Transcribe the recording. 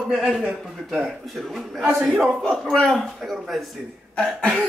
Man, ask me that for a good time. We should've went to Magic I said, you don't fuck around. I go to Magic City.